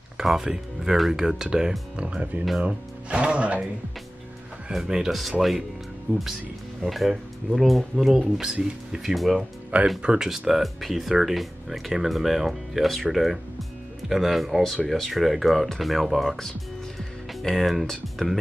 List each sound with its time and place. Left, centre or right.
0.2 s speech: centre; by 3.6 s right
4.7 s speech: centre
5.4 s speech: centre
6.1 s speech: right
6.8 s speech: centre
9.7 s speech: right
10.0 s speech: centre